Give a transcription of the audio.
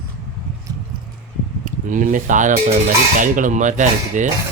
உண்மையுமே சாதனா சொன்ன மாதிரி கறி குழம்பு மாதிரி தான் இருக்குது.